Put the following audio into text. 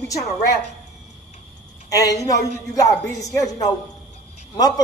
Be trying to rap, and you know, you got a busy schedule, you know, motherfucker.